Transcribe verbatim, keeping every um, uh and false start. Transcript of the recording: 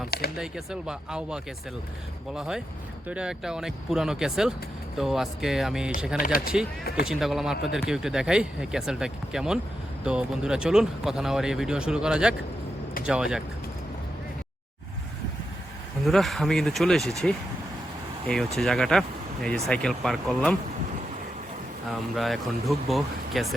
Sendai castle বা আওবা castle বলা হয়। তো এটা একটা অনেক পুরানো ক্যাসেল। তো আজকে আমি সেখানে যাচ্ছি। তো চিন্তা করলাম আপনাদেরকেও একটু দেখাই এই ক্যাসেলটা কেমন। তো বন্ধুরা, চলুন কথা না বাড়িয়ে ভিডিও শুরু করা যাক, যাওয়া যাক। বন্ধুরা, আমি কিন্তু চলে এসেছি। এই হচ্ছে জায়গাটা। এই যে সাইকেল পার্ক করলাম, আমরা এখন ঢুকবো ক্যাসেল।